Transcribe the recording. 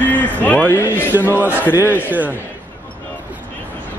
Воистину воскресе!